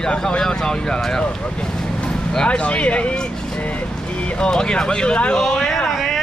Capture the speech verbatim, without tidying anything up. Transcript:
啦，靠腰走伊啦，来啊！来四个一，一二，我去啦，我去啦。来五个，六个。